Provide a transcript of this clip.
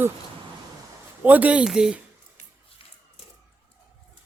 O değildi.